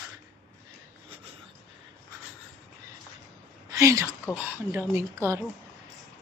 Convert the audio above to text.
Ay nako, ang daming karo.